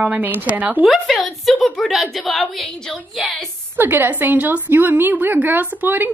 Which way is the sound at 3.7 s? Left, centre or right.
Right.